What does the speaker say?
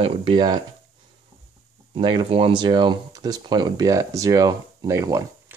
Would be at -1, 0. This point would be at 0, -1.